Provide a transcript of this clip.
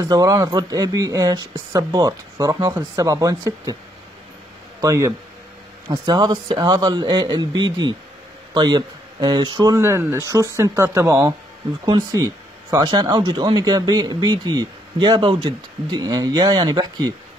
دوران ال rod AB إيش؟ ال support، فراح ناخذ ال 7.6. طيب، هسه هذا ال BD، طيب شو ال center تبعه؟ بيكون C. فعشان أوجد omega BD، يا بوجد D، يا يعني بحكي.